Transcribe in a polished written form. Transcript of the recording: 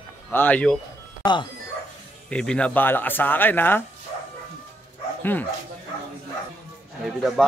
Hayop. Ah, may binabala ka sa akin, ha? May binabala.